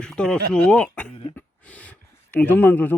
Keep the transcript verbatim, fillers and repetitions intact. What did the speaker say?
따랐어. 어, 좀만 줘.